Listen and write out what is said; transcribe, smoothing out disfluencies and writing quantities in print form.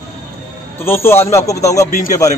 तो दोस्तों आज मैं आपको बताऊंगा बीम के बारे में।